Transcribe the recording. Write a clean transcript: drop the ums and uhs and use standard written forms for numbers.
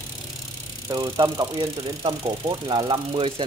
Từ tâm cọc yên cho đến tâm cổ phốt là 50 cm.